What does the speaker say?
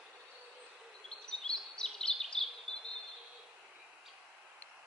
(no speech)